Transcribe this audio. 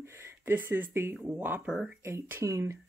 This is the Whopper 18.